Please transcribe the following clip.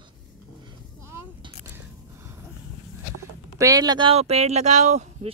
पेड़ लगाओ, पेड़ लगाओ।